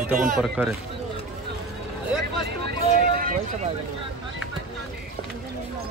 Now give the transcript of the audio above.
इथं पण प्रकार आहे.